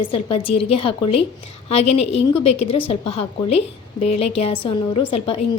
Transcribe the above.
ಸ್ವಲ್ಪ ಜೀರಿಗೆ ಹಾಕ್ಕೊಳ್ಳಿ. ಹಾಗೆಯೇ ಇಂಗು ಬೇಕಿದ್ದರೆ ಸ್ವಲ್ಪ ಹಾಕ್ಕೊಳ್ಳಿ. ಬೇಳೆ ಗ್ಯಾಸು ಅನ್ನೋರು ಸ್ವಲ್ಪ ಇಂಗು.